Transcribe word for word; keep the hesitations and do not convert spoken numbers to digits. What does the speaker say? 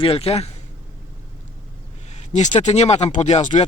Wielkie. Niestety nie ma tam podjazdu. Ja